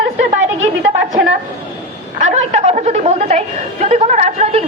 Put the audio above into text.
বাইরে গিয়ে দিতে পারছে না। আরো একটা কথা যদি বলতে চাই, যদি কোনো রাজনৈতিক